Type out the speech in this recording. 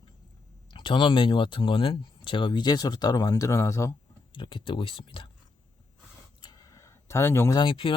전원 메뉴 같은 거는 제가 위젯으로 따로 만들어 놔서 이렇게 뜨고 있습니다. 다른 영상이 필요.